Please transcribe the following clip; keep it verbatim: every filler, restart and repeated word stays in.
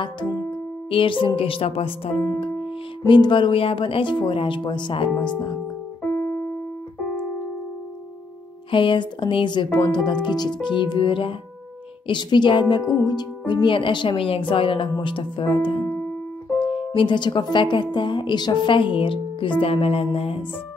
Látunk, érzünk és tapasztalunk, mind valójában egy forrásból származnak. Helyezd a nézőpontodat kicsit kívülre, és figyeld meg úgy, hogy milyen események zajlanak most a Földön. Mintha csak a fekete és a fehér küzdelme lenne ez.